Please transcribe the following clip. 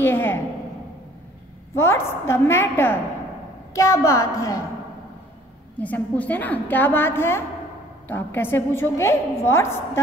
है। What's the matter, क्या बात है। जैसे हम पूछते हैं ना क्या बात है, तो आप कैसे पूछोगे? What's the